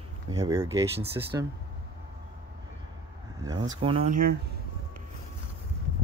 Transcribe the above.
We have irrigation system. Is that what's going on here?